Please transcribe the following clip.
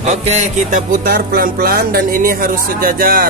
Oke, kita putar pelan-pelan dan ini harus sejajar.